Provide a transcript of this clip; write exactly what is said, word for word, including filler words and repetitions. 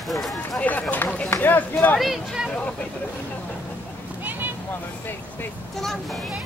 Yes, get up. Come on, stay, stay.